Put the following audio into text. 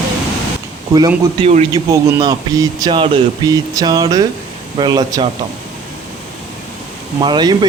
കുലം കുത്തി ഒഴുകി പോകുന്ന പീച്ചാട് വെള്ളച്ചാട്ടം. മഴയും.